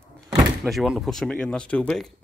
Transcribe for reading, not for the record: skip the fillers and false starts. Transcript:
Unless you want to put something in that's too big.